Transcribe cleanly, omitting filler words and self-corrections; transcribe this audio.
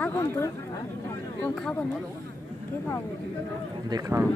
खा कौन तू? कौन खा कौन? के खा वो? देखा।